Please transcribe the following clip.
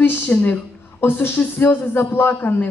Осуши сльози заплаканих.